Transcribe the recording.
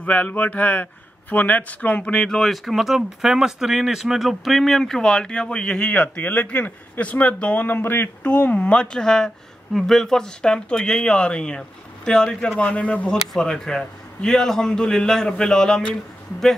Velvet है, Phoenix company लो, इसके मतलब फेमस तरीन इसमें जो प्रीमियम क्वालिटी है वो यही आती है। लेकिन इसमें दो नंबरी टू मच है, बिलफर्ज स्टैम्प तो यही आ रही हैं, तैयारी करवाने में बहुत फ़र्क है। ये अल्हम्दुलिल्लाह रब्बिल आलमीन।